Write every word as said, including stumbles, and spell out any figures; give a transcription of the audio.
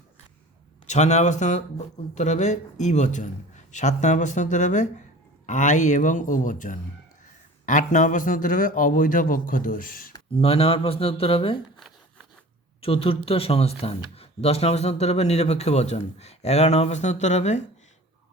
ছয় নম্বর প্রশ্নের উত্তর হবে ই বচন। সাত নম্বর প্রশ্নের উত্তর হবে আই এবং ও বচন। আট নম্বর প্রশ্নের উত্তর হবে অবৈধ পক্ষ দোষ। নয় নম্বর প্রশ্নের উত্তর হবে চতুর্থ সংস্থান। দশ নম্বর প্রশ্নের উত্তর হবে নিরপেক্ষ বচন। এগারো নম্বর প্রশ্নের উত্তর হবে।